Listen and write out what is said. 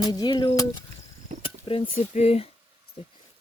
Неділю, в принципі, стой.